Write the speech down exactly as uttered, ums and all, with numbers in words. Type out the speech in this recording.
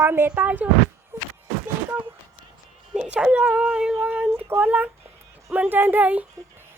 ความเมตตาช่วย นี่ก็ นี่ฉันจะ ก่อนละ มันจะได้